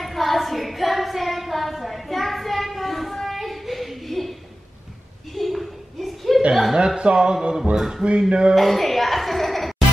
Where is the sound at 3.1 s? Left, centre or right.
Centre.